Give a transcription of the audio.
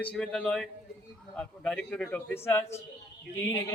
বিশ্ববিদ্যালয়, Directorate of Research, Dean.